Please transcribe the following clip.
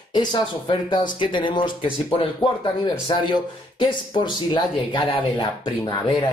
Esas ofertas que tenemos, que si por el cuarto aniversario, que es por si la llegada de la primavera.